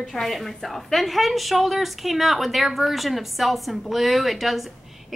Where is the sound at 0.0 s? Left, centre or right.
Centre.